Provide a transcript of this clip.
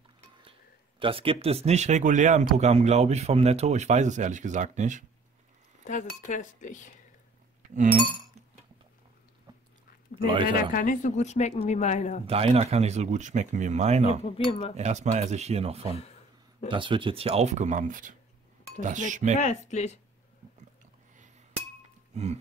Das gibt es nicht regulär im Programm, glaube ich, vom Netto. Ich weiß es ehrlich gesagt nicht. Das ist köstlich. Nee, Leute. Deiner kann nicht so gut schmecken wie meiner. Deiner kann nicht so gut schmecken wie meiner. Hier, probier mal. Erstmal esse ich hier noch von. Das wird jetzt hier aufgemampft. Das schmeckt köstlich.